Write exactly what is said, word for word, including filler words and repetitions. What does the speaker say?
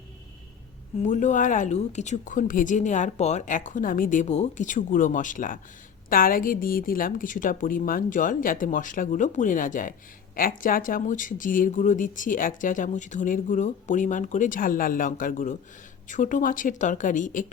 মূলো আর আলু কিছুক্ষণ ভেজে নেওয়ার পর এখন আমি দেব কিছু গুঁড়ো মশলা। তার আগে দিয়ে দিলাম কিছুটা পরিমাণ জল, যাতে মশলাগুলো পুড়ে না যায়। এক চা চামচ জিরের গুঁড়ো দিচ্ছি, এক চা চামচ ধনের গুঁড়ো, পরিমাণ করে ঝাল লাল লঙ্কার গুঁড়ো। ছোটো মাছের তরকারি একটু।